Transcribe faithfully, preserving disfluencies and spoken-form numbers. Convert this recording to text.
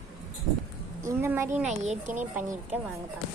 இந்த மாதிரி நான் ஏற்கனவே பண்ணியிருக்கேன், வாங்க பார்க்கலாம்.